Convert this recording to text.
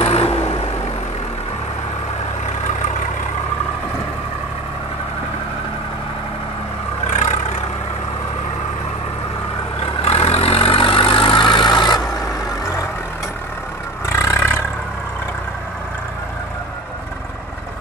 (no speech)